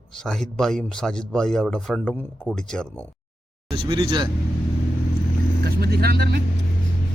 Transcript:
സാഹിദ് ഭായിയും സാജിദ് ഭായിയും അവരുടെ ഫ്രണ്ടും കൂടിച്ചേർന്നു. कश्मीरी चाय। कश्मीर दिख रहा है अंदर में।